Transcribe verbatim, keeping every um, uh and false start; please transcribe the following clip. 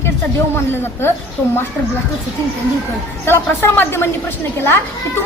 क्रिकेटचा देव मानलं जातं तो मास्टर ब्लास्टर सचिन तेंडुलकर. त्याला प्रसारमाध्यमांनी प्रश्न केला की तू.